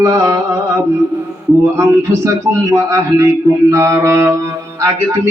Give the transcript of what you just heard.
ও আনফুসাকুম ওয়া আহলিকুম নারা। আগে তুমি।